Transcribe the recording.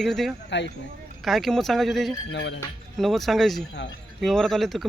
गिरते का? काहीच नाही. काय किंमत सांगायची होती त्याची? 90,000. 90 सांगायची. हा. व्यवहारात आले तर कमी.